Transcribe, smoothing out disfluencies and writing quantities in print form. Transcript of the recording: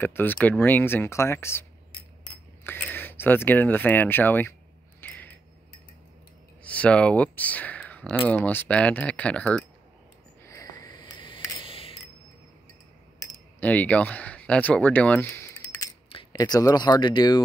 Got those good rings and clacks. So let's get into the fan, shall we? So, whoops. That was almost bad. That kind of hurt. There you go. That's what we're doing. It's a little hard to do.